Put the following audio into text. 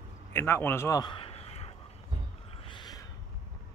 In that one as well.